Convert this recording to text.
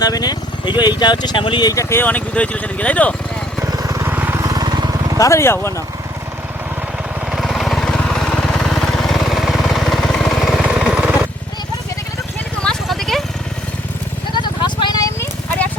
না, এই যে এইটা হচ্ছে শ্যামলী, এইটা খেয়ে অনেক দুধ হয়েছিল সেদিনকে, তাই তো? তাড়াতাড়ি যাও না। এখানে খেতে গেলে তো খেয়ে নিত মা সকাল থেকে। দেখো তো ঘাস পায় না এমনি, আর।